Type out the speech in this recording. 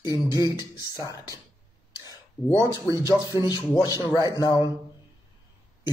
Indeed sad. What we just finished watching right now.